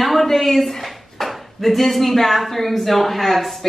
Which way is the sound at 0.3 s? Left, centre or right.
Centre.